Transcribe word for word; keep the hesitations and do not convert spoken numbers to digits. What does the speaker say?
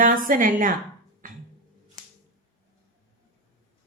ദാസനല്ല.